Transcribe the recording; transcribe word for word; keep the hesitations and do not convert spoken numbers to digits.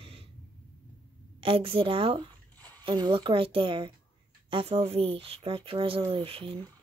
Exit out and look right there. F O V, stretch resolution.